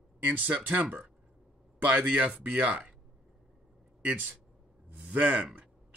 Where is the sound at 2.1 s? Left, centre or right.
Right.